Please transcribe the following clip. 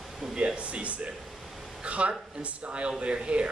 who get seasick cut and style their hair.